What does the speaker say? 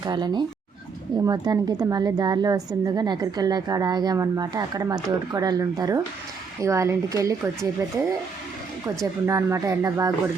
కాలని. ఇక మొత్తానికైతే మళ్ళీ దారిలో వస్తుండగా నకిరేకల్ కాడ ఆగామన్నమాట. అక్కడ మా తోటికోడళ్ళు ఉంటారు. ఇక వాళ్ళ ఇంటికి వెళ్ళి కొద్దిసేపు ఉన్నాం అనమాట. ఎండ బాగా.